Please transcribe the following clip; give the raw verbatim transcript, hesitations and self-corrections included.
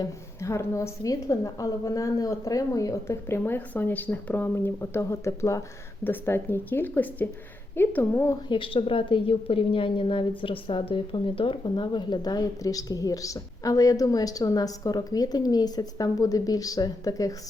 Гарно освітлена, але вона не отримує отих прямих сонячних променів, отого тепла в достатній кількості. І тому, якщо брати її в порівнянні навіть з розсадою помідор, вона виглядає трішки гірше. Але я думаю, що у нас скоро квітень місяць, там буде більше таких